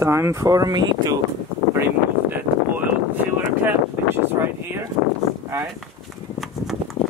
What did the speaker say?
Time for me to remove that oil filler cap, which is right here, right?